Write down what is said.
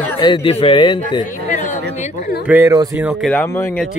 Es diferente. Pero si nos quedamos en el